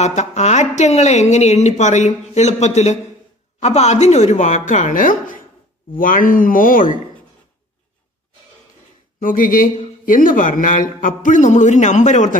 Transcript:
ആറ്റങ്ങളെ എങ്ങനെ എണ്ണി പറയും എളുപ്പത്തില്? അപ്പൊ അതിനൊരു വാക്കാണ് 1 മോൾ. നോക്കിക്കേ, എന്ന് പറഞ്ഞാൽ അപ്പോഴും നമ്മൾ ഒരു നമ്പർ ഓർത്താൽ.